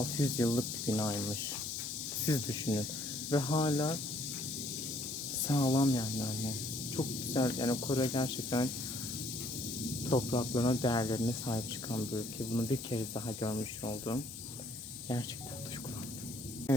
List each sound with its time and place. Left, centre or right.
0.0 s speech: centre
5.5 s speech: centre
10.0 s speech: centre